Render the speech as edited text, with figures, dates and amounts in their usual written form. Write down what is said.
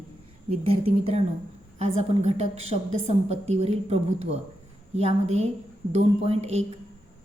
विद्यार्थी मित्रांनो, आज आपण घटक शब्दसंपत्तीवरील प्रभुत्व यामध्ये 2.1.